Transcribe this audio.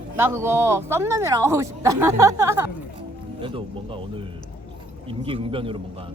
나 그거 썸남이랑 하고 싶다. 그래도 뭔가 오늘 임기응변으로 뭔가.